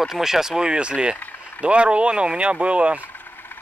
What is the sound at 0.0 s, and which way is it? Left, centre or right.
Speech, centre.